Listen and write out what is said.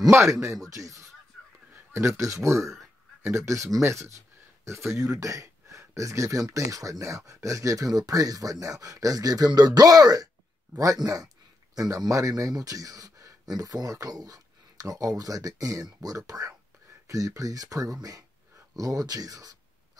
Mighty name of Jesus. And if this word and if this message is for you today, let's give him thanks right now. Let's give him the praise right now. Let's give him the glory right now in the mighty name of Jesus. And before I close, I always like to end with a prayer. Can you please pray with me? Lord Jesus,